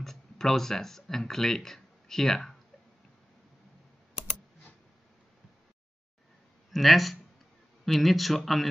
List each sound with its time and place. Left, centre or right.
0.0 s speech: centre
6.7 s a man's voice: centre